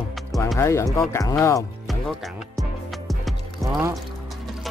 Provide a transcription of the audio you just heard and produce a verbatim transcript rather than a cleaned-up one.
Các bạn thấy vẫn có cặn đó không? Vẫn có cặn. Đó.